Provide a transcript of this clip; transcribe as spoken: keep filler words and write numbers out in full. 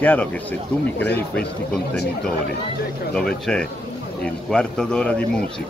Chiaro che se tu mi crei questi contenitori dove c'è il quarto d'ora di musica,